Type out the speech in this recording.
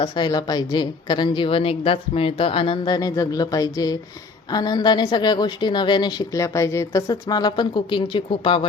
असायला पाहिजे, कारण जीवन एकदाच मिळतं, आनंदाने जगलं पाहिजे, आनंदाने सगळ्या गोष्टी नव्याने शिकल्या पाहिजे. तसंच मला पण कुकिंगची खूप आवड.